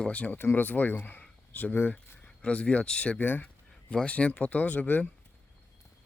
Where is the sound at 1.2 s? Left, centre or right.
Left.